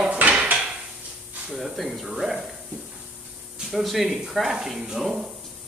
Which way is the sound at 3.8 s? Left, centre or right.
Centre.